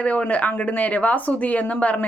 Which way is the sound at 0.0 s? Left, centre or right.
Left.